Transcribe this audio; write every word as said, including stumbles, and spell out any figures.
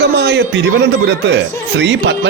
മായ തിരുവനന്തപുരത്ത് ശ്രീ പത്മ.